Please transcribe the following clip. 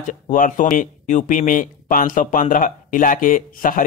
वर्षों में यूपी में 515 इलाके शहरी।